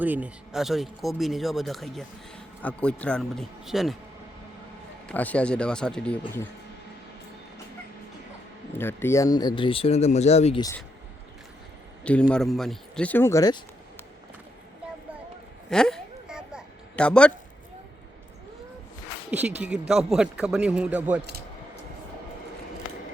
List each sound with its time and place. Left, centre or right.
0.0 s speech: centre
5.0 s speech: centre
8.7 s speech: centre
12.0 s speech: centre
15.7 s a sound: centre
19.3 s speech: centre